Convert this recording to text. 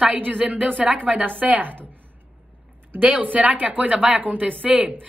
Tá aí dizendo, Deus, será que vai dar certo? Deus, será que a coisa vai acontecer?